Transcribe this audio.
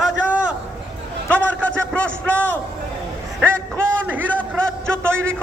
রাজা, তোমার কাছে প্রশ্ন, এ কোন হীরক রাজ্য তৈরি?